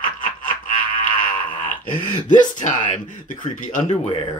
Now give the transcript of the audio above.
This time, the creepy underwear.